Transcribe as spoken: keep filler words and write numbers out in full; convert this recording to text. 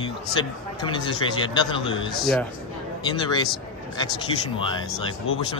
You said coming into this race, you had nothing to lose. Yeah. In the race, execution-wise, like what were some